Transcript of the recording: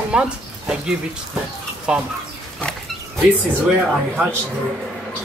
Month, I give it to the farmer. This is where I hatch the